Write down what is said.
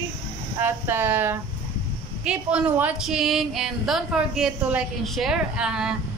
At keep on watching and don't forget to like and share.